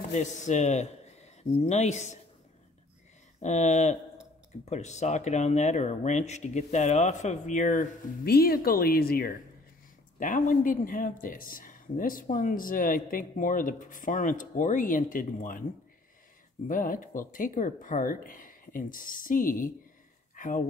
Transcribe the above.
This nice, you can put a socket on that or a wrench to get that off of your vehicle easier. That one didn't have this. This one's, I think, more of the performance-oriented one. But we'll take her apart and see how